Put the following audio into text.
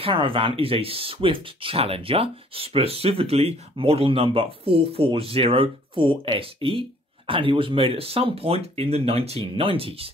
Caravan is a Swift Challenger, specifically model number 4404SE, and it was made at some point in the 1990s.